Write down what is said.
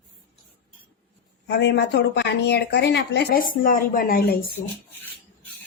હવે એમાં થોડું પાણી એડ કરીને આપણે સ્લરી બનાવી લઈશું.